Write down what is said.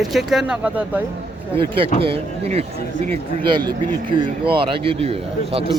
Erkekler ne kadar dayı? Erkek de 1300, 1350, 1200 o ara gidiyor ya. Satıl.